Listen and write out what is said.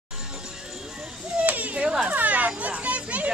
Kayla, stop that.